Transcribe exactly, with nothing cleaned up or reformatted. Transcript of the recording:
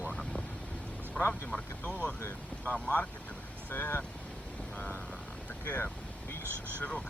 Насправді маркетологи та маркетинг — це е, таке більш широке.